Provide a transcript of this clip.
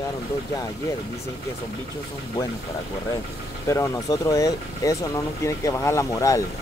Llegaron dos ya ayer, dicen que esos bichos son buenos para correr, pero nosotros eso no nos tiene que bajar la moral.